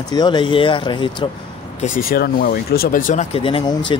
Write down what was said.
Les llega el registro que se hicieron nuevo, incluso personas que tienen un